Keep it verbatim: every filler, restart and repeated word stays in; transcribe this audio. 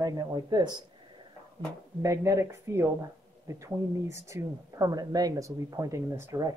Magnet like this, magnetic field between these two permanent magnets will be pointing in this direction.